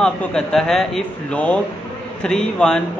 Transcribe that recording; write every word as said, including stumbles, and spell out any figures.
आपको कहता है if log three one.